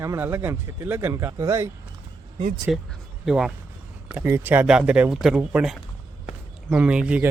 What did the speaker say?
હમણાં લગ્ન છે તે લગ્ન કા તો થાય એ જ છે. જો આમ ઈચ્છા દાદરે ઉતરવું પડે. મમ્મી હજી.